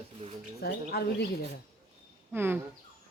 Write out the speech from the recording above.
আরবি কি লেখা? হুম।